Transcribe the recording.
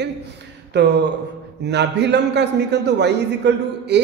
तो नाभिलंब का समीकरण तो y is equal to a।